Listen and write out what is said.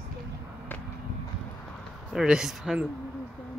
There it is behind the.